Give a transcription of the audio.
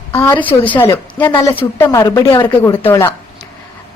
ആര് ചോദിച്ചാലും ഞാൻ നല്ല ചുട്ട മറുപടി അവർക്ക് കൊടുത്തോളാം.